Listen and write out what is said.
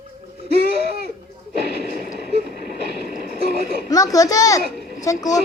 มะเขือเทศ ฉันกลัว